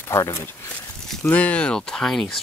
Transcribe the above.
Part of it. Little tiny.